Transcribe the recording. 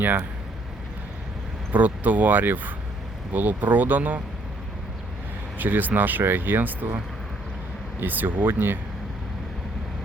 Продтоварів було продано через наше агентство. І сьогодні.